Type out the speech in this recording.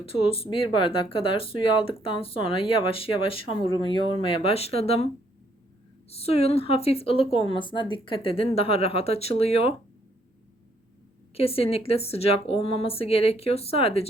Tuz, bir bardak kadar suyu aldıktan sonra yavaş yavaş hamurumu yoğurmaya başladım. Suyun hafif ılık olmasına dikkat edin. Daha rahat açılıyor. Kesinlikle sıcak olmaması gerekiyor. Sadece